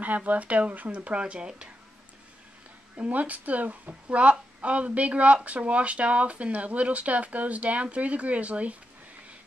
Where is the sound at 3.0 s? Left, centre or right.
Right.